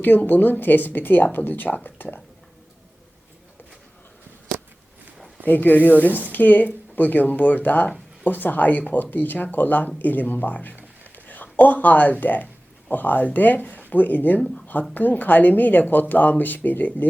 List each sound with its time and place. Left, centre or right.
0.3 s speech: left
5.5 s speech: left
11.1 s a sound: left
12.2 s speech: left